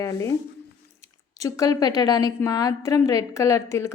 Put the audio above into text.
చుక్కలు పెట్టడానికి మాత్రం రెడ్ కలర్.